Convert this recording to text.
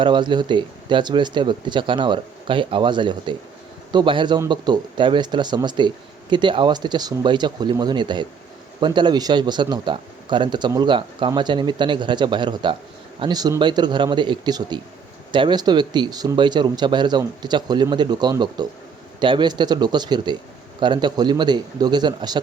वाजले होते त्याच वेळेस त्या व्यक्तीच्या कानावर काही आवाज आले होते. तो बाहेर जाऊन बघतो, त्यावेळेस त्याला समजते की ते आवाज त्याच्या सुनबाईच्या खोलीमधून येत आहेत. पण त्याला विश्वास बसत नव्हता, कारण त्याचा मुलगा कामाच्या निमित्ताने घराच्या बाहेर होता आणि सुनबाई तर घरामध्ये एकटीच होती. त्यावेळेस तो व्यक्ती सुनबाईच्या रूमच्या बाहेर जाऊन तिच्या खोलीमध्ये डोकावून बघतो. त्यावेळेस त्याचं डोकंच फिरते, कारण त्या खोलीमध्ये दोघेजण अशा.